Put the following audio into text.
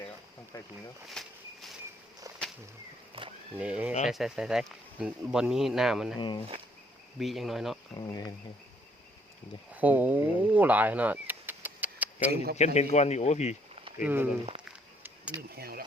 ต้องใส่ถุงแล้ว นี่ใส่ ใส่ ใส่ ใส่ บ่อนมีน้ำมันนะ บีจังน้อยเนาะ เห็น โห หลายขนาด เห็นก่อนนี่ โอ้ พี่ เต็มเลย เริ่มแห้งแล้ว